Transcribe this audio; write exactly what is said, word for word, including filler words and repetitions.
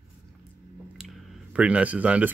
Pretty nice design. This